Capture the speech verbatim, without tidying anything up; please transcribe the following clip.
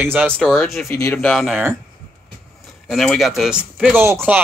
Things out of storage if you need them down there. And then we got this big old closet.